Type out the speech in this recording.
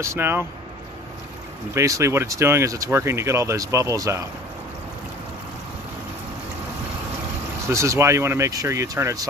Now. And basically what it's doing is it's working to get all those bubbles out. So this is why you want to make sure you turn it